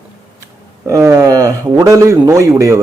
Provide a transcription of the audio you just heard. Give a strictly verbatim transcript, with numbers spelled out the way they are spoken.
அஹ், உடலில் நோய் உடையவர்.